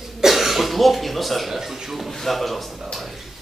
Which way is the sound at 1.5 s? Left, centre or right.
Centre.